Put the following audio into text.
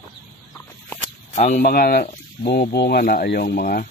Ang mga bumubunga na ay yung mga